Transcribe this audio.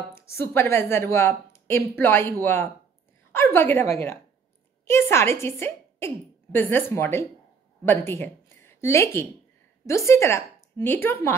Supervisor हुआ, employ हुआ और वगैरह वगैरह। ये सारे चीज़ से एक बिजनेस मॉडल बनती है। लेकिन दूसरी तरफ नेटवर्क।